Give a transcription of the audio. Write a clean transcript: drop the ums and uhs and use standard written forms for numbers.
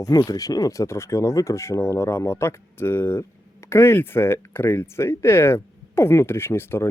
Внутрішній, ну, це трошки воно викручено, воно рама. Так, крильце йде по внутрішній стороні.